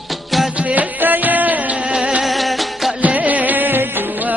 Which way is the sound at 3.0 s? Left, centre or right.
Right.